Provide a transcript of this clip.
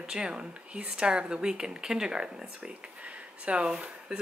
June. He's star of the week in kindergarten this week. So this